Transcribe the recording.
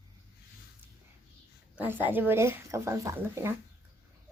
Ben sadece böyle kafanı salla falan.